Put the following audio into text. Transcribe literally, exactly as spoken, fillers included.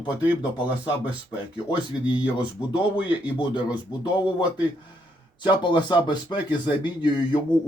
Потрібна полоса безпеки. Ось він її розбудовує і буде розбудовувати. Ця полоса безпеки замінює йому.